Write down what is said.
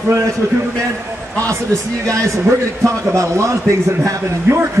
Road Expo Cooper, man. Awesome to see you guys. And we're going to talk about a lot of things that have happened in your career.